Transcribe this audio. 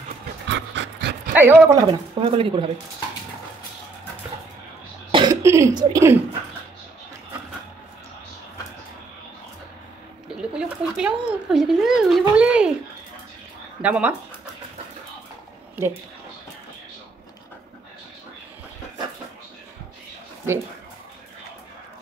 এই ও করলে হবে না, ওভাবে করলে কি করে হবে? সরি। দাও মামা, দে দে।